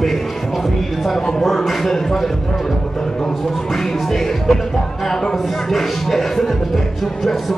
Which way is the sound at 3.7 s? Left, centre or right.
Centre.